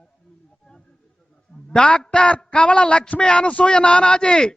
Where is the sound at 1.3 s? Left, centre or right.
Centre.